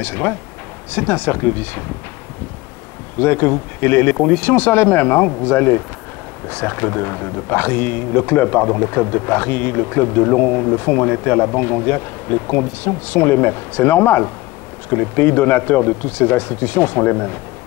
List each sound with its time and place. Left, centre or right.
0.0 s a man's voice: left
3.2 s a man's voice: left